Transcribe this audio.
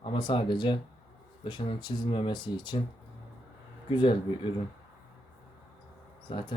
Ama sadece dışının çizilmemesi için güzel bir ürün. Zaten.